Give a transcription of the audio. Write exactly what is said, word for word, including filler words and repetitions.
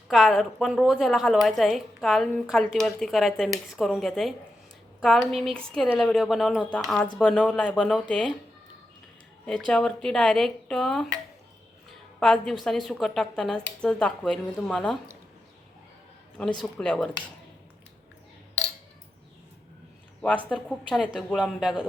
काल पण रोज याला हलवायचं आहे. काल खालतीवरती करायचं आहे, मिक्स करून घ्यायचं आहे. काल मी मिक्स केलेला व्हिडिओ बनवला नव्हता, आज बनवला आहे, बनवते. याच्यावरती डायरेक्ट पाच दिवसांनी सुकत टाकतानाच दाखवेल मी तुम्हाला आणि सुकल्यावरती. वास तर खूप छान येतो गुळांब्या.